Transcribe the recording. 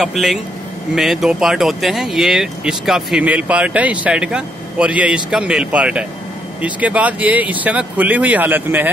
Coupling में दो part होते हैं, ये इसका फीमेल पार्ट है इस साइड का और ये इसका मेल पार्ट है। इसके बाद ये इस समय खुली हुई हालत में है।